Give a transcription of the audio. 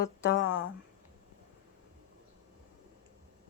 To.